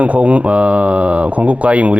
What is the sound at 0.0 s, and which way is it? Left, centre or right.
Speech, right.